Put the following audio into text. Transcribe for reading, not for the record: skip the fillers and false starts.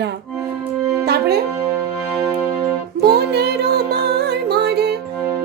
তারপরে বনের মার মারে।